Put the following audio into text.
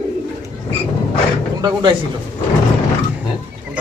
কোনটা কোনটাই ছিল? হ্যাঁ।